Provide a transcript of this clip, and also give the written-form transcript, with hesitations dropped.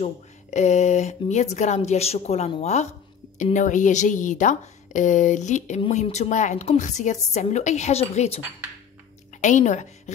100 غرام ديال chocolat noir، النوعية جيدة. اللي المهم نتوما عندكم الاختيار تستعملوا اي حاجة بغيتو، اي نوع.